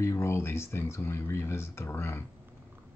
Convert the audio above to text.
Re-roll these things when we revisit the room.